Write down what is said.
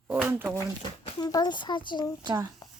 오른쪽, 오른쪽. 한번 사진. 자.